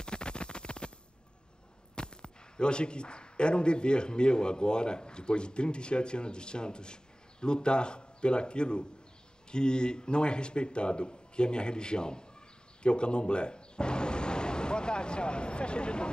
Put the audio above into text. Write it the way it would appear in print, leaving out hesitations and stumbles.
Eu achei que era um dever meu agora, depois de 37 anos de Santos, lutar pelaquilo que não é respeitado, que é a minha religião, que é o candomblé. Boa tarde, senhora.